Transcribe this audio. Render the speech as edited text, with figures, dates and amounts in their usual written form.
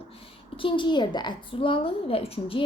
İkinci yerdə ət zülalı və üçüncü.